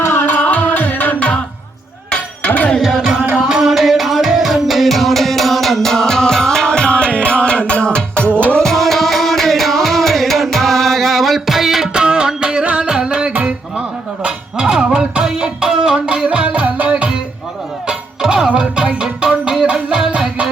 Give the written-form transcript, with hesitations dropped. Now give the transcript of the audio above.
நானே நன்னா. நானே நானே நன்னே நானே நானண்ணா நானே நானண்ணா ஓ நானே நானே நன்னா. அவள் பயிட்டோன் விரல் அழகு, அவள் பயிட்டோன் விரல் அழகு, அவள் பயிட்டோன் விரல் அழகு.